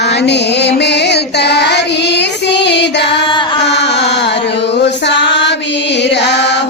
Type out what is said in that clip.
ಆನೆ ಮೇಲ್ತರಿಸಿದ 6000.